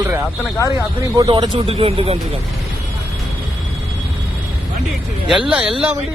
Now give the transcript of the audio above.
அத்தனை காரையும் அத்தனையும் போட்டு உடச்சு விட்டுட்டு வந்து உட்காந்துருக்காங்க. எல்லா வண்டியும்.